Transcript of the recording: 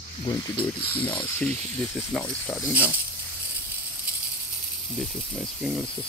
Going to do it now. See, this is now starting now. This is my sprinkler system.